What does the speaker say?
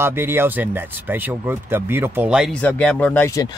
videos in that special group, the beautiful ladies of Gambler Nation.